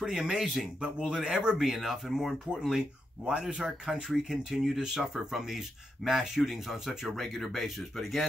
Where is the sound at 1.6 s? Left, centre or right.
Centre.